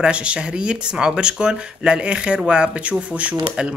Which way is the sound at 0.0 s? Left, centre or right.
Right.